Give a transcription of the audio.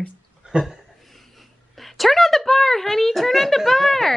Turn on the bar, honey. Turn on the bar.